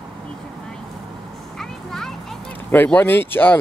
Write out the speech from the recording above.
These are mine. Right, one each, Ali.